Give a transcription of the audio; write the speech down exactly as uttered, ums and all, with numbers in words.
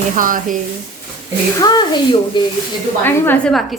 हा आहे हा आहे योगेश आणि माझे बाकी.